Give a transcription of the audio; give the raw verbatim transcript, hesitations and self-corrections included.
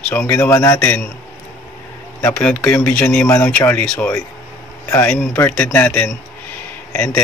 So ang ginawa natin, napanood ko yung video ni Manong Charlie. So uh, inverted natin. And then